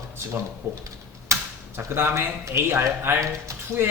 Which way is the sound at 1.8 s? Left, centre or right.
Right.